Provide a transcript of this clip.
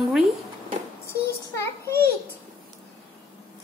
Hungry? She's.